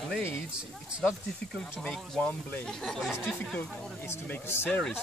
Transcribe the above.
Blades, it's not difficult to make one blade. What is difficult is to make a series.